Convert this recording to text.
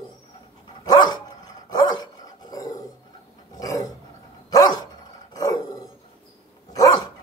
(no speech)